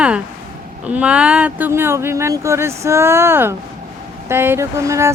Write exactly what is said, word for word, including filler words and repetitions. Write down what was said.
মা, তুমি অভিমান করেছো, তাই এরকমের।